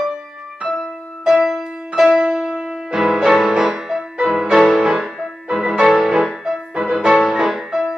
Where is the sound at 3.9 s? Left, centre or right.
Centre.